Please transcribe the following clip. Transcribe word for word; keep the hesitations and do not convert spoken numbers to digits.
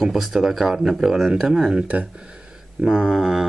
Composta da carne prevalentemente, ma.